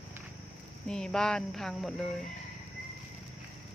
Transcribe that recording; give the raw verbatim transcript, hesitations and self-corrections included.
นี่บ้านพังหมดเลย